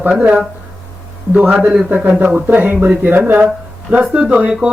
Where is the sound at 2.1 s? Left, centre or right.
Right.